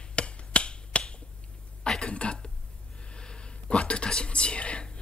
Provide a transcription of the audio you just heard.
Ai cântat cu atâta simțire.